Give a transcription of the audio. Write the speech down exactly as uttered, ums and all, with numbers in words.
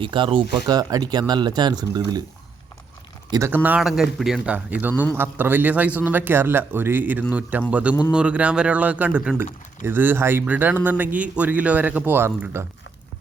ഈ കറൂപ്പൊക്കെ അടിക്കാൻ നല്ല ചാൻസ് ഉണ്ട് ഇതിൽ. ഇതൊക്കെ നാടൻ കരിപ്പിടിയാണ് കേട്ടോ. ഇതൊന്നും അത്ര വലിയ സൈസൊന്നും വെക്കാറില്ല. ഒരു ഇരുന്നൂറ്റമ്പത് മുന്നൂറ് ഗ്രാം വരെയുള്ളത് കണ്ടിട്ടുണ്ട്. ഇത് ഹൈബ്രിഡ് ആണെന്നുണ്ടെങ്കിൽ ഒരു കിലോ വരെയൊക്കെ പോകാറുണ്ട് കേട്ടോ.